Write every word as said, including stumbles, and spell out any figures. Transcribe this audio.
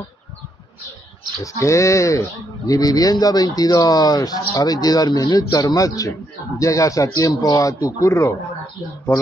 Es que ni viviendo a veintidós, a veintidós minutos, macho, llegas a tiempo a tu curro. Por